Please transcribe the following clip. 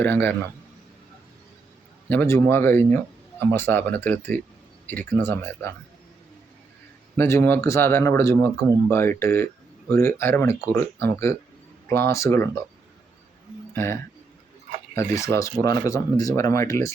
വരാൻ കാരണം, ഞാൻ ജുമുഅ കഴിഞ്ഞു നമ്മൾ സ്ഥാപനത്തിലെത്തി ഇരിക്കുന്ന സമയത്താണ്. ഇന്ന് ജുമുഅക്ക് സാധാരണ ഇവിടെ ജുമുഅക്ക് മുമ്പായിട്ട് ഒരു അരമണിക്കൂർ നമുക്ക് ക്ലാസ്സുകളുണ്ടാവും. ഹദീസ് ക്ലാസ്, ഖുർആനൊക്കെ സംബന്ധിച്ച് പരമായിട്ടുള്ള.